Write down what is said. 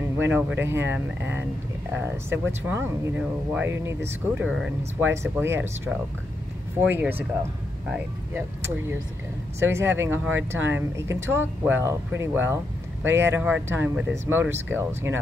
Went over to him and said, "What's wrong? You know, why do you need the scooter?" And his wife said, "Well, he had a stroke 4 years ago, right?" Yep, 4 years ago. So he's having a hard time. He can talk well, pretty well, but he had a hard time with his motor skills.